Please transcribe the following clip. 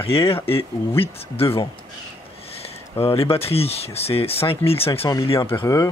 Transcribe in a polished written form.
Arrière et 8 devant. Les batteries, c'est 5500 mAh.